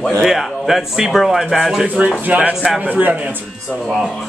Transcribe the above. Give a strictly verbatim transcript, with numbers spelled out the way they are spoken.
Yeah, that's Steve Berline magic. That's happened. twenty-three unanswered. Wow.